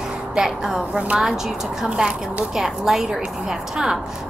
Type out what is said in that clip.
that remind you to come back and look at later if you have time.